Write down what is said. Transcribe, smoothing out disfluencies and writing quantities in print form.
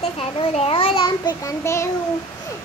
Te salude, hola, picantejo.